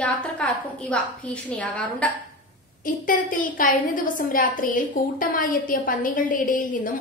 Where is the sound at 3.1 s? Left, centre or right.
Left.